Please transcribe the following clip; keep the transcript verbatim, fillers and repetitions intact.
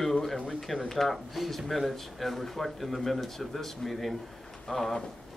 And we can adopt these minutes and reflect in the minutes of this meeting uh,